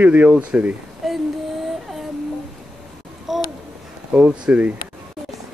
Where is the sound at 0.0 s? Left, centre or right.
Right.